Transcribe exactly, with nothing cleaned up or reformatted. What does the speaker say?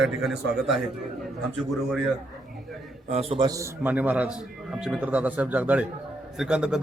या ठिकाणी स्वागत आहे. आमचे गुरुवर्य अ, सुभाष माने महाराज, आमचे मित्र दादासाहेब जगदाळे, श्रीकांत कदम.